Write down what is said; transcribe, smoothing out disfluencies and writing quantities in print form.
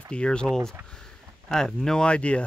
Years old. I have no idea.